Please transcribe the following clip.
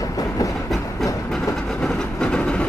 (no speech)